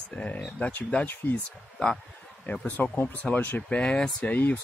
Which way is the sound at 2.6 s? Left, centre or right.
Left.